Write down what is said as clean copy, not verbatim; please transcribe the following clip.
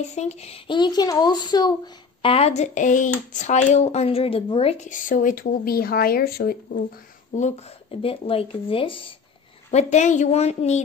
I think. And you can also add a tile under the brick so it will be higher, so it will look a bit like this. But then you won't need